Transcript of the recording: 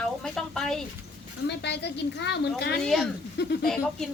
ไม่ต้องไป ไม่ไปก็กินข้าวเหมือนกัน โรงเรียน แต่ก็กิน